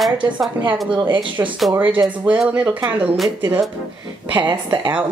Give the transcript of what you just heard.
Just so I can have a little extra storage as well, and it'll kind of lift it up past the outlet.